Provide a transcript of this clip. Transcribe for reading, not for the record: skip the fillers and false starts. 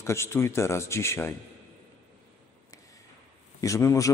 Tu i teraz, dzisiaj. I że my możemy